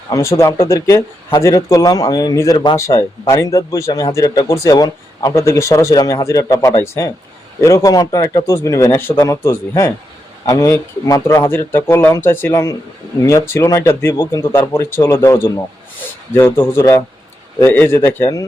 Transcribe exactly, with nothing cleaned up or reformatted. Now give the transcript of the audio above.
আমি শুধু আপনাদেরকে হাজিরাত করলাম, আমি নিজের বাসায় বারিন্দাত বসে আমি হাজিরাতটা করছি এবং আপনাদেরকে সরাসরি আমি হাজিরাতটা পাঠাইছি। হ্যাঁ, এরকম আপনার একটা তসবি নেবেন, একশো দানার তসবি। হ্যাঁ, আমি মাত্র হাজিরাতটা করলাম, চাইছিলাম নিয়ত ছিল না এটা দিব, কিন্তু তারপর ইচ্ছে হলো দেওয়ার জন্য, যেহেতু হুজুরা এই যে দেখেন।